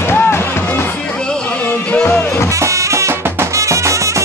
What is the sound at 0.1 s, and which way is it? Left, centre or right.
Music, left.